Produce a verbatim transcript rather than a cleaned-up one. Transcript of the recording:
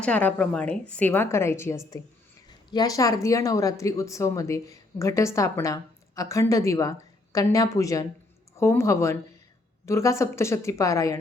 चाराप्रमाणे सेवा करायची असते. या शारदीय नवरात्री उत्सवमध्ये घटस्थापना, अखंड दिवा, कन्यापूजन, होम हवन, दुर्गा सप्तशती पारायण.